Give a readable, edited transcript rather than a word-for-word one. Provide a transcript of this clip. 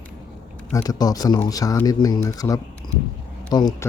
อาจจะตอบสนองช้านิดนึงนะครับ ต้อง